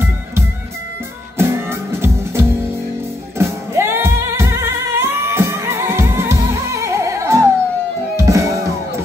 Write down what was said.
Yeah.